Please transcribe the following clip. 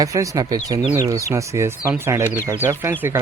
Hi friends, నా పేరు చందు. మీరు చూస్తున్న CS farms and agriculture. Friends, ఇక్కడ.